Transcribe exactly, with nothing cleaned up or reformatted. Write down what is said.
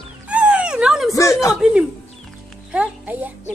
Ei, na wonim sɛ wonyɛ obi nim. Hɛ, ɛyɛ.